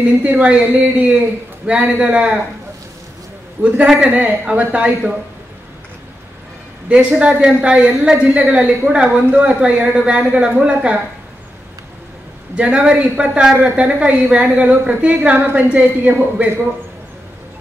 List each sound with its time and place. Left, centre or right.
0.2 s a woman's voice: right
3.6 s a man's voice: right
4.0 s a woman's voice: right
6.9 s a man's voice: centre
12.5 s a woman's voice: centre